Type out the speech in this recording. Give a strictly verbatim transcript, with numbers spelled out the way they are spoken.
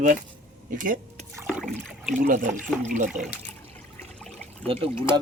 এবার একে গুলাতে হবে, শুধু গুলাতে হবে। যত গুলাবে।